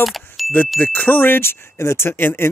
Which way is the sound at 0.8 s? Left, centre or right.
Left.